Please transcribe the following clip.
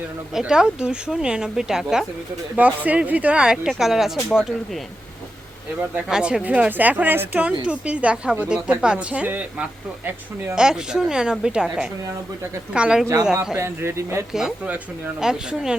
এটাও 299 টাকা। বক্সের ভিতরে আরেকটা কালার আছে, বটল গ্রিন। এবার দেখাবো। আচ্ছা ভিউয়ার্স, এখন stone two piece দেখাবো, দেখতে পাচ্ছেন। মাত্র 199। 199 টাকায়। 199 টাকা। জামা কালারগুলো দেখায়। প্যান্ট রেডিমেড, মাত্র 199। 199।